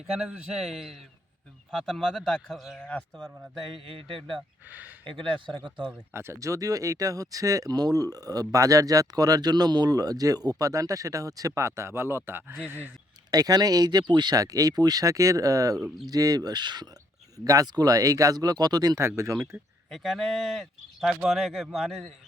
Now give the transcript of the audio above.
এখানে তো সে পাতার মাঝে দাগ আসতে পারবে না, তাই এইটা এগুলো স্প্রে করতে হবে। আচ্ছা, যদিও এইটা হচ্ছে মূল বাজারজাত করার জন্য মূল যে উপাদানটা সেটা হচ্ছে পাতা বা লতা। জি জি জি। এখানে এই যে পুঁইশাক, এই পুঁইশাকের যে গাছগুলা, এই গাছগুলো কতদিন থাকবে জমিতে? এখানে থাকবে অনেক, মানে।